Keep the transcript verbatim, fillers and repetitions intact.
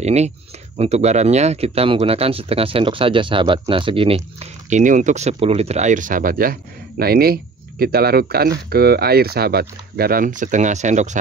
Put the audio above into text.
Ini untuk garamnya kita menggunakan setengah sendok saja sahabat. Nah, segini. Ini untuk sepuluh liter air sahabat ya. Nah, ini kita larutkan ke air sahabat, garam setengah sendok.